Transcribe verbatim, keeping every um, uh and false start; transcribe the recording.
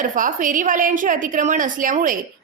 तर्फा फेरीवाल्यांचे अतिक्रमण असल्यामुळे.